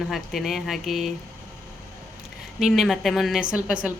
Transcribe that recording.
ಹಾಕ್ತೇನೆ. ಹಾಗೆ ನಿನ್ನೆ ಮತ್ತು ಮೊನ್ನೆ ಸ್ವಲ್ಪ ಸ್ವಲ್ಪ.